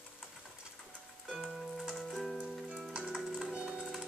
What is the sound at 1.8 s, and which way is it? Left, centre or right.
Music, centre.